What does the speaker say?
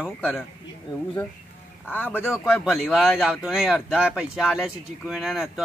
શું કરે? એવું છે? આ બધો કોઈ ભલીવાર જ આવતો નહીં. અડધા પૈસા આલે છે ચીકુ એના તો.